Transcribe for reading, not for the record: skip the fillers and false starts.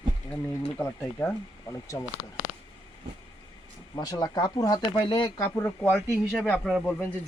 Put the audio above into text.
এটা navy blue কালারটা, এটা অনেক চমৎকার মাশাআল্লাহ। কাপড় হাতে পাইলে কাপড়ের কোয়ালিটি হিসাবে আপনারা বলবেন যে।